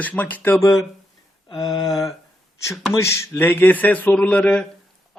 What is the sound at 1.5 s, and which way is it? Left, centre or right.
Speech, left.